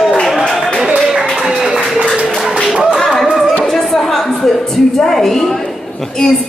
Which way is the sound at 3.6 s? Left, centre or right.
Centre.